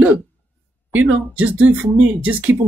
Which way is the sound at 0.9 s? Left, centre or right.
Right.